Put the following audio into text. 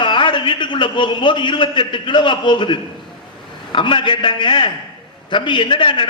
ஆடு வீட்டுக்குள்ள போகும்போது 28 கிலோவா போகுது. அம்மா கேட்டாங்க, தம்பி என்னடா?